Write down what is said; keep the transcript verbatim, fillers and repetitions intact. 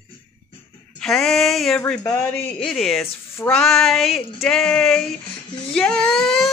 Hey everybody, it is Friday. Yay!